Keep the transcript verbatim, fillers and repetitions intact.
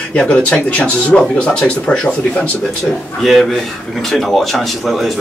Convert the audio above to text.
You have got to take the chances as well, because that takes the pressure off the defence a bit too. Yeah, we, we've been creating a lot of chances lately as well.